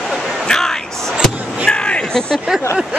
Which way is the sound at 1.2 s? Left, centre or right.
Centre.